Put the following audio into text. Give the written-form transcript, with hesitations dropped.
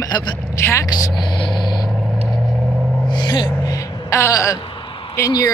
Of tax in your